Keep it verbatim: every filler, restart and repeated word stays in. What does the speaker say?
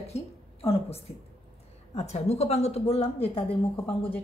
কি অনুপস্থিত। আচ্ছা, মুখোপাঙ্গ তো বললাম যে তাদের মুখোপাঙ্গ যে।